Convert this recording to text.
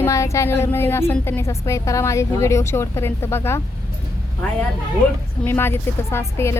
माझ्या चॅनलवर नवीन असेल त्यांनी सबस्क्राईब करा. माझे व्हिडिओ शेवटपर्यंत बघा. मी माझे तिथं सासरी गेलो.